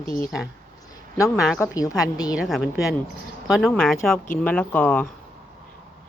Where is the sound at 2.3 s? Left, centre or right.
Centre.